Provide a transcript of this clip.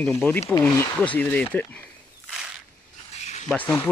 Un po' di pugni, così vedete, basta un po'